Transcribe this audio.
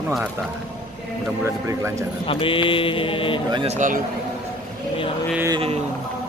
Hatta. Mudah-mudahan diberi kelancaran. Amin. Doanya selalu. Amin.